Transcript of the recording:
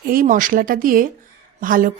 এই মশলাটা দিয়ে ভালো।